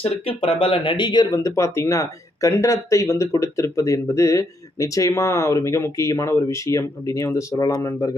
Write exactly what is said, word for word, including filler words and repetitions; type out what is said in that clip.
பிரபல நடிகர் வந்து பார்த்தீங்கன்னா கண்டனத்தை வந்து கொடுத்திருப்பது என்பது நிச்சயமா ஒரு மிக முக்கியமான ஒரு விஷயம் அப்படின்னே வந்து சொல்லலாம் நண்பர்கள்.